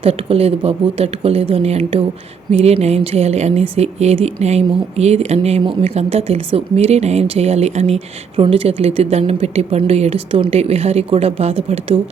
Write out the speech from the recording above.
తట్టుకోలేదు బాబు, తట్టుకోలేదు అని అంటూ మీరే న్యాయం చేయాలి అనేసి, ఏది న్యాయమో ఏది అన్యాయమో మీకు అంతా తెలుసు, మీరే న్యాయం చేయాలి అని రెండు చేతులు ఎత్తి దండం పెట్టి పండు ఏడుస్తూ ఉంటే విహారీ కూడా బాధపడుతూ.